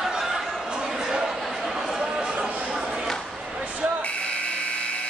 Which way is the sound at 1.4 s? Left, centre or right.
Centre.